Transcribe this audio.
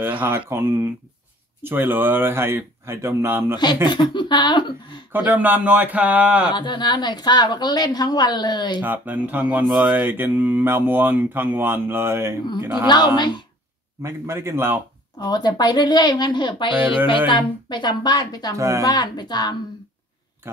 หาคนช่วยเหลือให้เติมน้ำหน่อย ให้เติมน้ำ ขอเติมน้ำหน่อยครับ เติมน้ำหน่อยค่ะแล้วก็เล่นทั้งวันเลย ครับเล่นทั้งวันเลยกินแมวม่วงทั้งวันเลย กินเหล้าไหม ไม่ได้กินเหล้า อ๋อแต่ไปเรื่อยๆงั้นเถอะไป ไปเรื่อยๆ ไปตามบ้านไปตามหมู่บ้านไปตาม